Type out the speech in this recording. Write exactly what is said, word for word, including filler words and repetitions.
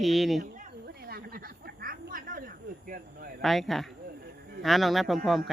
ทีนี่ ไปค่ะ หาน้องนัดพร้อมๆกัน